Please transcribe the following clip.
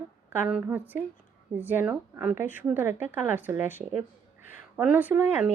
কারণ হচ্ছে যেন আমটায় সুন্দর একটা কালার চলে আসে। অন্য চুলায় আমি